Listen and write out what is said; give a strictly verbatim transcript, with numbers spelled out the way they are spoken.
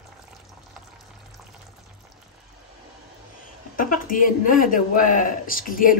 الطبق ديالنا هذا هو الشكل ديالو.